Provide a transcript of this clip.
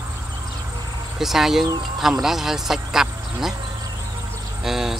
ភាសាយើងធម្មតាគេហៅសាច់កាប់ណា។